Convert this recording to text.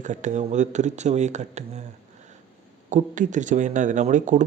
கட்டுங்க, உமது திருச்சபையை கட்டுங்க. குட்டி திருச்சபை என்ன? அது நம்முடைய குடும்ப.